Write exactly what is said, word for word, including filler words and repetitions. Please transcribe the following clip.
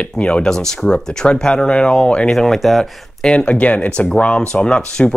You know, it doesn't screw up the tread pattern at all, anything like that. And again, it's a Grom, so I'm not super